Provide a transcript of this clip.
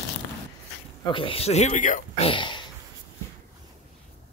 Okay, so here we go.